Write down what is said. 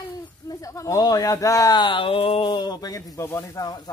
Besok kamu. Oh ya udah. Oh, pengen diboboni sama.